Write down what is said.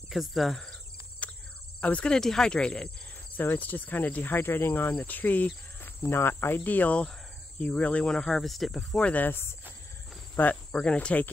Because I was going to dehydrate it. So it's just kind of dehydrating on the tree. Not ideal. You really want to harvest it before this, but we're going to take